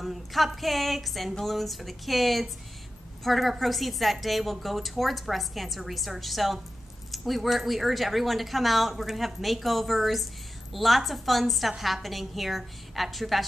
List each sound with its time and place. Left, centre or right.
0.0 s a woman's voice: centre